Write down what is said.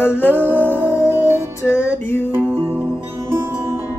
Saluted you.